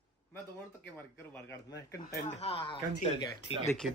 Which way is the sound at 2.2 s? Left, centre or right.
Left.